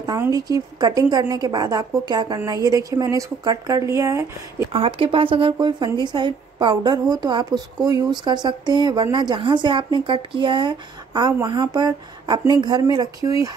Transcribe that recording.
बताऊंगी कि कटिंग करने के बाद आपको क्या करना है। ये देखिए मैंने इसको कट कर लिया है। आपके पास अगर कोई फंजीसाइड पाउडर हो तो आप उसको यूज़ कर सकते हैं, वरना जहाँ से आपने कट किया है आप वहाँ पर अपने घर में रखी हुई